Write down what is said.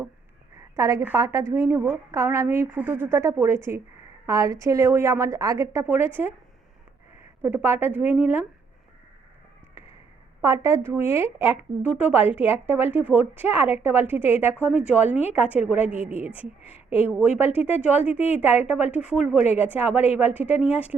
তার আগে পাটা ধুয়ে নেব, কারণ আমি এই ফুটো জুতাটা পরেছি আর ছেলে ওই আমার আগেরটা পরেছে। তো একটু পাটা ধুয়ে নিলাম। পাটা ধুয়ে দুটো বালতি, একটা বালতি ভরছে আর একটা বালতিতে এই দেখো আমি জল নিয়ে গাছের গোড়ায় দিয়ে দিয়েছি। ওই বালতিতে জল দিতে দিতে আরেকটা বালতি ফুল ভরে গেছে, আবার এই বালতিটা নিয়ে আসলাম।